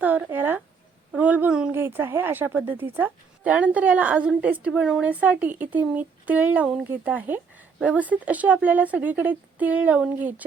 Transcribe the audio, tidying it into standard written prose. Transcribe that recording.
याला रोल बनवून घ्यायचा आहे अशा पद्धतीचा. त्यानंतर याला अजून टेस्टी बनवण्यासाठी इथे मी तीळ लावून घेत आहे. व्यवस्थित असे आपल्याला सगळीकडे तीळ लावून घ्यायचे.